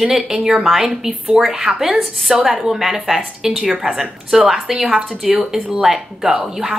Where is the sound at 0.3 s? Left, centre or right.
Centre.